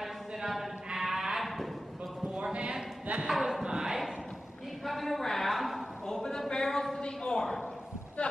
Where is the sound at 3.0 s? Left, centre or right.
Right.